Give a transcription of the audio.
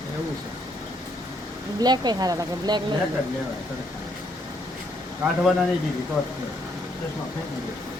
એવું છે. બ્લેક કઈ સારા લાગે, બ્લેક લઈ. બ્લેક જ લેવાય તડકા. કાઢવાના નહીં દીધી તો જ તે. ચશ્મા ફેંકી દે.